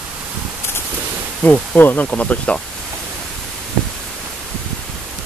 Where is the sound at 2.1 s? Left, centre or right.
Left.